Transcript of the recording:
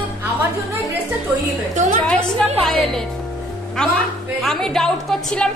আমার জন্য এই ড্রেসটা তৈরি হয়েছে। তোমার চয়েসটা পায়েলের। আমি ডাউট করছিলাম।